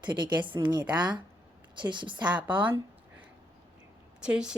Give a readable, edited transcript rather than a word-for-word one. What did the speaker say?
드리겠습니다. 74번.